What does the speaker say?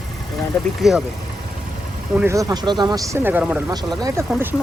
গাড়িটা বিক্রি হবে। 19,500 টাকা দাম আসছে, 11 মডেল। মাশাআল্লাহ, গাড়িটা কন্ডিশন।